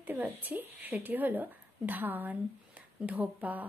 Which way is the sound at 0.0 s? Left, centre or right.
Right.